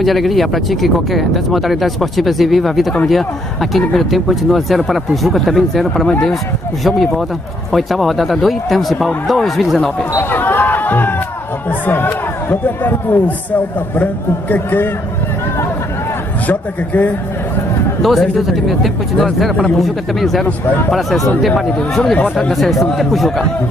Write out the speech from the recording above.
De alegria, pratique qualquer das modalidades esportivas e viva a vida como dia. Aqui no primeiro tempo continua 0 para Pojuca, também 0 para Mãe Deus. O jogo de volta, oitava rodada do Intermunicipal 2019. Atenção, proprietário do Celta Branco, QQ, JQQ. 12 minutos do primeiro tempo, continua 0 para Pojuca, também 0 para a seleção de Madre Deus. Jogo de volta da seleção de Pojuca.